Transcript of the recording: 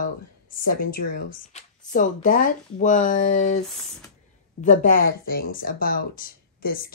7 drills. So that was the bad things about this.